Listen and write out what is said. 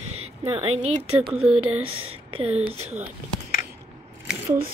Now I need to glue this because what? Full.